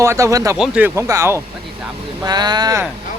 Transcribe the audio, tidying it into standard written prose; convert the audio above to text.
ว่าแต่เพิ่นถ้าผมถือผมก็เอา วันที่ 3 คืน มา เอา